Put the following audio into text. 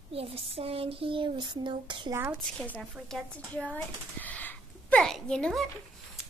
We have a sign here with no clouds because I forgot to draw it. But you know what?